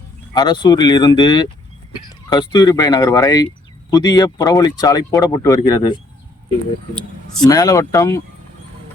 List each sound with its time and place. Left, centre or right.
0.3 s speech: centre
7.4 s speech: centre